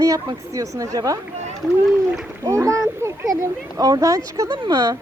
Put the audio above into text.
Ne yapmak istiyorsun acaba? Oradan takarım. Oradan çıkalım mı?